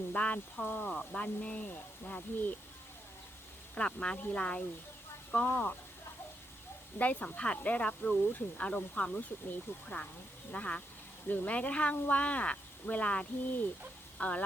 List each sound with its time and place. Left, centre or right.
0.1 s speech: left
0.9 s a sound: centre
1.2 s speech: centre
3.8 s speech: centre
5.5 s speech: left
7.0 s speech: left
8.6 s speech: centre